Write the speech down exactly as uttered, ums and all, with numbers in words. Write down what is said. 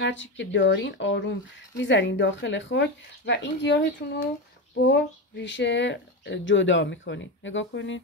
هرچی که دارین آروم می‌ذارین داخل خاک و این گیاهتون رو با ریشه جدا می‌کنین. نگاه کنین.